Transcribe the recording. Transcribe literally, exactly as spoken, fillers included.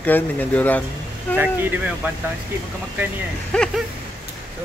Kan dengan diorang. Syakir dia memang pantang sikit makan-makan ni kan.